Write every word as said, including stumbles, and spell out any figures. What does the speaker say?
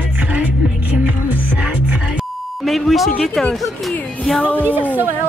Maybe we should get those. Cookies. Yo. No, these are so